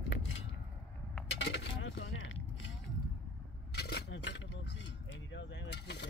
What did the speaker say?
نه. از باسی. اینی را زنگ.